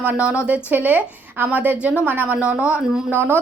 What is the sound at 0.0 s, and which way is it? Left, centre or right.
A woman's voice, right.